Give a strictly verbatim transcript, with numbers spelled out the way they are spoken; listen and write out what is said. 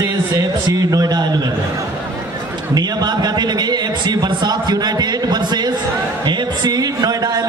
F C Noida eleven. निया बात गाते लगे F C Barsaat United versus F C Noida.